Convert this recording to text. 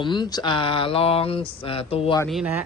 ผมลองตัวนี้นะฮะ